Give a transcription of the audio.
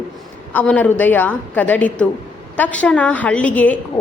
ಅವನ ಹೃದಯ ಕದಡಿತು. ತಕ್ಷಣ ಹಳ್ಳಿಗೆ.